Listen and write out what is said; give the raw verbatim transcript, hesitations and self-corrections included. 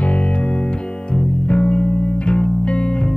(no speech)